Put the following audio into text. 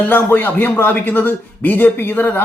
എല്ലാം പോയി അഭയം പ്രാപിക്കുന്നത് BJP ഇതര.